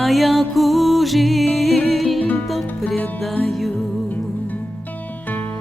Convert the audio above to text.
Я кужіль то придаю.